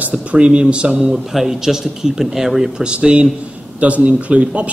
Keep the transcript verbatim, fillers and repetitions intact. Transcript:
The premium someone would pay just to keep an area pristine. Doesn't include options.